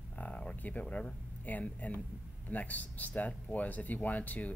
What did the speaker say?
Or keep it, whatever. And the next step was if you wanted to